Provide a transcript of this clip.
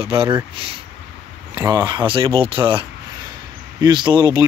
Better. I was able to use the little blue